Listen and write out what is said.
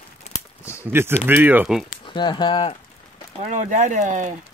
It's a video. I don't know, Dad.